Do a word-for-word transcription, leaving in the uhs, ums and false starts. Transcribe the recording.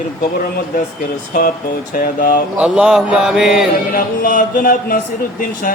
কবরের মধ্যে আজকের সব পৌঁছায়া দাও। আল্লাহুম্মা আমিন। আল্লাহ, জনাব নাসিরউদ্দিন।